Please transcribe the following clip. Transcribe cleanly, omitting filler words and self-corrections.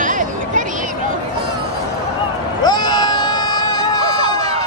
Bello, carino.